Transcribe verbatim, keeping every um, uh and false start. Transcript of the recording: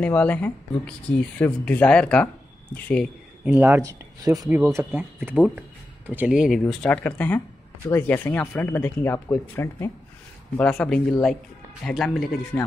वाले हैं सुजुकी की स्विफ्ट डिज़ायर का, जिसे इनलार्ज स्विफ्ट भी बोल सकते हैं विथ बूट। तो चलिए रिव्यू स्टार्ट करते हैं। तो गाइस जैसे ही आप फ्रंट में देखेंगे आपको एक फ्रंट में बड़ा सा brinjal like headlamp मिलेगा, जिसमें।